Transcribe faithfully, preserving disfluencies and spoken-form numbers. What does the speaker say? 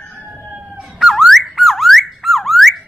(no speech)